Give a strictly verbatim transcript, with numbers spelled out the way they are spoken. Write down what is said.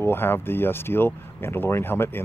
We'll have the uh, steel Mandalorian helmet in.